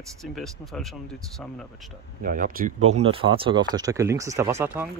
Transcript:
Jetzt im besten Fall schon die Zusammenarbeit starten. Ja, ihr habt über 100 Fahrzeuge auf der Strecke. Links ist der Wassertank.